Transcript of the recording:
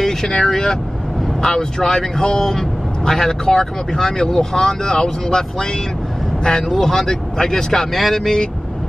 Area. I was driving home. I had a car come up behind me, a little Honda. I was in the left lane, and the little Honda, I guess, got mad at me.